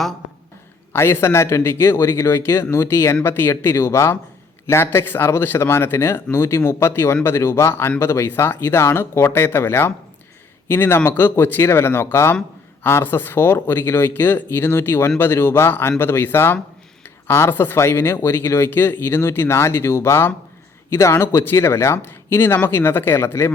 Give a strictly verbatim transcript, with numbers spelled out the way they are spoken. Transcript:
I S N R ട്വൻറ്റിക്ക് ഒരു കിലോയ്ക്ക് നൂറ്റി എൺപത്തി എട്ട് രൂപ. ലാറ്റക്സ് അറുപത് ശതമാനത്തിന് നൂറ്റി മുപ്പത്തി ഒൻപത് രൂപ അൻപത് പൈസ. ഇതാണ് കോട്ടയത്തെ വില. ഇനി നമുക്ക് കൊച്ചിയിലെ വില നോക്കാം. R S S four ഒരു കിലോയ്ക്ക് ഇരുന്നൂറ്റി ഒൻപത് രൂപ അൻപത് പൈസ. R S S ഫൈവിന് ഒരു കിലോയ്ക്ക് ഇരുന്നൂറ്റി നാല് രൂപ. ഇതാണ് കൊച്ചിയിലെ വില. ഇനി നമുക്ക് ഇന്നത്തെ കേരളത്തിലെ.